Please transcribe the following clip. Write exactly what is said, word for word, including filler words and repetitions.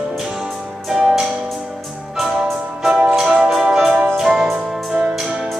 (no speech)